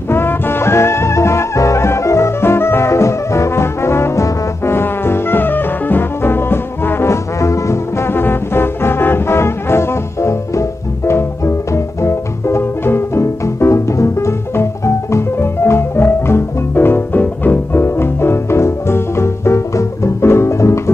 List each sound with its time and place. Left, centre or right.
0.1 s music: left
7.3 s brass instrument: left
8.1 s brass instrument: left
17.8 s music: left